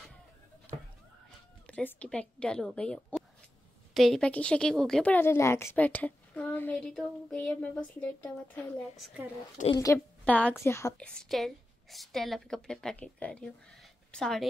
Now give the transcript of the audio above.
Dress की packing done हो गई है। तेरी पैकिंग शैकिंग हो गई है, बड़ा रिलैक्स बैठा है। हाँ मेरी तो हो गई है, मैं बस लेटा हुआ था, रिलैक्स कर रहा था। तो इनके बैग्स यहाँ स्टिल अभी कपड़े पैकिंग कर रही हूँ। साढ़े।